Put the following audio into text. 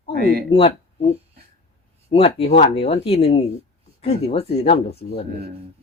โอ้ย งวดที่ฮอดนี่วันที่ 1 นี่ คือสิบ่ซื้อนำดอกสุวรรณ เออ